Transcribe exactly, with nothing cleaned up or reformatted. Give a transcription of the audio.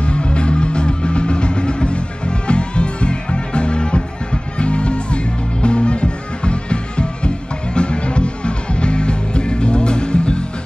(no speech)